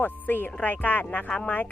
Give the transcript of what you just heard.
หมด 4 รายการนะคะไม้